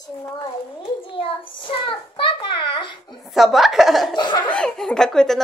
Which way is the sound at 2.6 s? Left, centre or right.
Left.